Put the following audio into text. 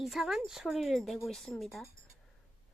이상한 소리를 내고 있습니다.